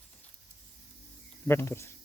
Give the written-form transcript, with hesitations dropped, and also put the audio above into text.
ಬೆಟ್ಟ ತೋರಿಸ್ರಿ.